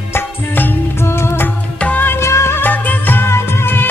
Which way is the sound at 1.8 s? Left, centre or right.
Left.